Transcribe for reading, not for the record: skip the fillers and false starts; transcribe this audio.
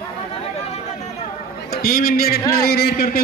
Team India के खिलाड़ी red करते।